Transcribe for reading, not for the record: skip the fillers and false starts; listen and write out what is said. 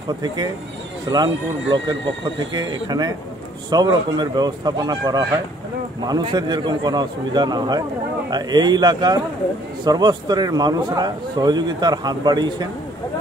পক্ষ থেকে, সালানপুর ব্লকের পক্ষ থেকে এখানে সব রকমের ব্যবস্থাপনা করা হয়, মানুষের যেরকম কোনো অসুবিধা না হয়। আর এই এলাকার সর্বস্তরের মানুষরা সহযোগিতার হাত বাড়িয়েছেন।